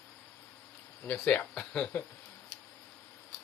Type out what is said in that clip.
มันยังแซ่บ